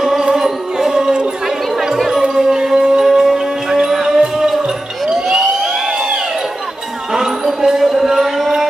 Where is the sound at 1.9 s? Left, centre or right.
Centre.